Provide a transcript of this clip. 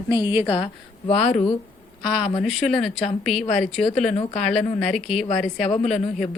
ఇయ్యగా వారు ఆ మనుష్యులను చంపి వారి చేతులను కాళ్లను నరికి వారి శవములను.